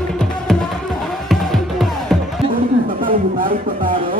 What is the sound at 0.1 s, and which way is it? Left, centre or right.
Music, centre.